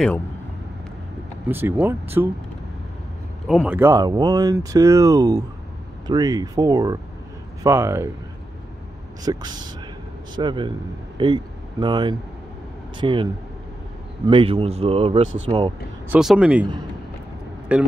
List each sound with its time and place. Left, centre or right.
1.5 s speech: centre
3.4 s speech: centre
9.2 s speech: centre
16.1 s speech: centre
17.7 s speech: centre